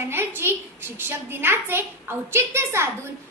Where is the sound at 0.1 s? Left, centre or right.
Right.